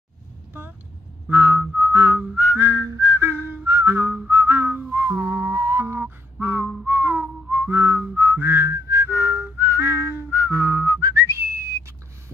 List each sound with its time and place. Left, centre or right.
1.3 s whistling: right
2.6 s whistling: right
4.9 s music: right
5.2 s music: right
6.4 s whistling: right